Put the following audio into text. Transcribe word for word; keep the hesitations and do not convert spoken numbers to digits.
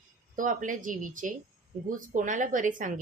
तो आपल्या जीवीचे गुज कोणाला बरे सांगेल?